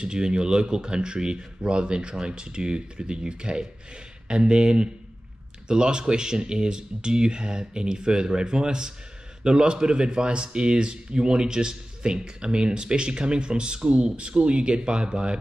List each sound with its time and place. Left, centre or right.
0.0 s speech: right